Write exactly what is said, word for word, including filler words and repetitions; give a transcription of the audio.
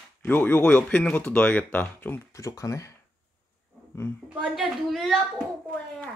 요, 요거 옆에 있는 것도 넣어야겠다. 좀 부족하네. 음. 먼저 눌러보고 해야.